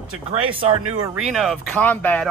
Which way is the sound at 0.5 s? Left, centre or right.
Centre.